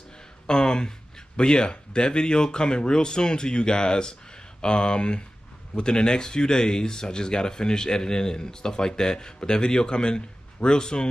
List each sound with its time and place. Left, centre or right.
0.5 s speech: centre